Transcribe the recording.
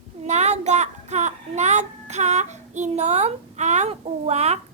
Nagkainom ang uwak.